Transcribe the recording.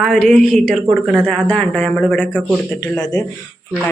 ആ ഒരു ഹീറ്റർ കൊടുക്കുന്നത് അതാണ് കേട്ടോ നമ്മളിവിടെയൊക്കെ കൊടുത്തിട്ടുള്ളത്. ഫുള്ളായിട്ട്.